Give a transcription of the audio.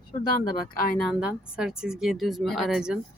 Şuradan da bak aynandan. Sarı çizgiye düz mü aracın?